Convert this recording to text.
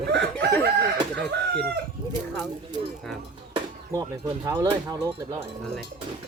เราจะได้กิน มีแต่เขา ครับ มอบให้เพิ่นเผาเลยเฮาโลกเรียบร้อย นั่นแหละ